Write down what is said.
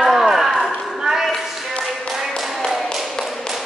Nice, Sherry. Very good.